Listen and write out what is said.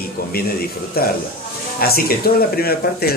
Y conviene disfrutarlo. Así que toda la primera parte es